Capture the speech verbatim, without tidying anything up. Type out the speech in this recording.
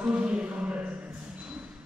Trudniej kompletnie.